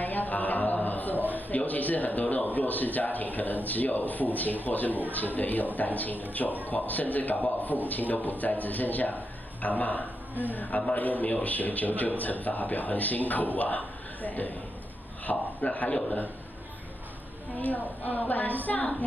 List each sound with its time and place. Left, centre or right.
0.0 s a sound: left
2.2 s a man's voice: left
17.6 s a man's voice: left
18.7 s a woman's voice: left